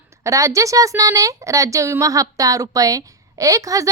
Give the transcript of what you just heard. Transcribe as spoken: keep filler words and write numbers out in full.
राज्य शासनाने राज्य विमा हप्ता रुपये एक हजार.